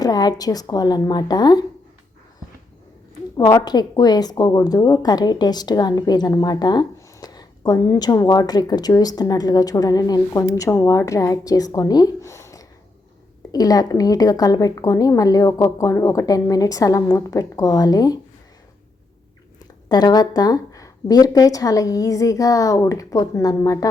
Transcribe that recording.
Add చేసుకోవాలన్నమాట. Water ఎక్కువ వేసుకోకూడదు, కర్రీ టేస్ట్గా అనిపించదు అనమాట. కొంచెం వాటర్ ఇక్కడ చూపిస్తున్నట్లుగా చూడండి, నేను కొంచెం వాటర్ యాడ్ చేసుకొని ఇలా నీట్గా కలపెట్టుకొని మళ్ళీ ఒక 10 మినిట్స్ అలా మూత పెట్టుకోవాలి. తర్వాత బీరకాయ చాలా ఈజీగా ఉడికిపోతుంది అనమాట.